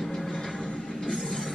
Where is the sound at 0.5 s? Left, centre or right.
Left.